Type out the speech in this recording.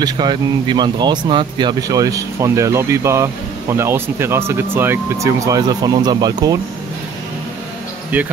Möglichkeiten, die man draußen hat, die habe ich euch von der Lobbybar, von der Außenterrasse gezeigt, beziehungsweise von unserem Balkon. Hier kann